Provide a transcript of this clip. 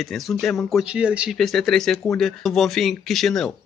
Suntem în Cocieri și peste 3 secunde vom fi în Chișinău.